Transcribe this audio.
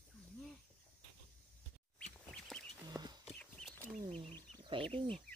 Khỏe đấy nhỉ.